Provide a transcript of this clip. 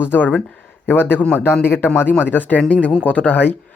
বুঝতে পারবেন। এবার দেখুন ডান দিকেরটা মাদি, মাদিটা স্ট্যান্ডিং দেখুন কতটা হাই।